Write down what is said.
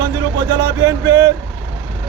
উপজেলা বিএনপির।